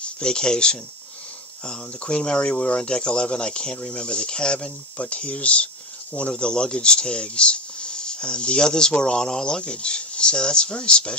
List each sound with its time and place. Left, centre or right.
0.0 s speech: left
6.3 s speech: centre